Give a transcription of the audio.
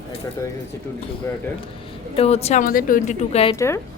একটা দেখা যাচ্ছে 22 ক্যারেটের। এটা হচ্ছে আমাদের 22 ক্যারেটের।